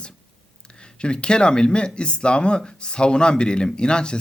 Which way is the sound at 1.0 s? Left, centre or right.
Left.